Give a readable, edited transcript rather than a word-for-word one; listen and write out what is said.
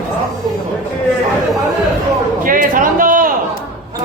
오케이, 잘한다.